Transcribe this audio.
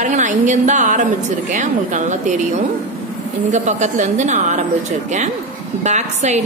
பாருங்க, நான் இங்கேருந்து தான் ஆரம்பிச்சிருக்கேன், உங்களுக்கு நல்லா தெரியும். இங்கே பக்கத்துலேருந்து நான் ஆரம்பிச்சிருக்கேன். Back side.